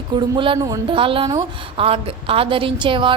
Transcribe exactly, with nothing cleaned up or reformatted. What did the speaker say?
కుడుములను, ఉండ్రాళ్ళను ఆదరించేవాడు.